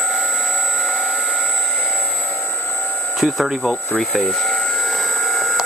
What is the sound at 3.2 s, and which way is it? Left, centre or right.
Speech, centre.